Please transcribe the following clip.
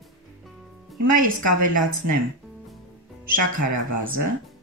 Հիմա ես կավելացնեմ շաքարավազը։